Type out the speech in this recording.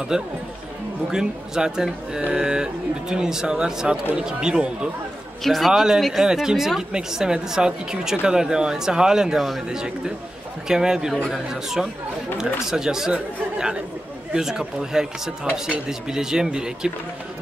Bugün zaten bütün insanlar saat 12-1 oldu. Kimse Ve halen gitmek evet, kimse istemiyor. Gitmek istemedi. Saat 2-3'e kadar devam etse halen devam edecekti. Mükemmel bir organizasyon. Yani kısacası yani gözü kapalı herkese tavsiye edebileceğim bir ekip.